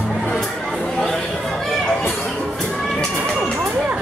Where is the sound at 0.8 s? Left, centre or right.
Centre.